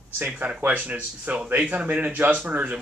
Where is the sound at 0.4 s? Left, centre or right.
Right.